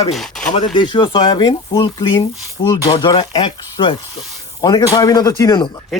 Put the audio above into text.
আমাদের দেশীয় সয়াবিন, ফুল ক্লিন, ফুল ঝরঝরা, 100 100। অনেকে সয়াবিন তো চিনেন না।